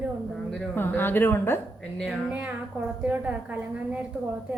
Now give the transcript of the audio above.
ആഗ്രഹമുണ്ട്. എന്നെ ആ കുളത്തിലോട്ട് കലങ്ങാൻ നേരത്ത് കുളത്തിൽ.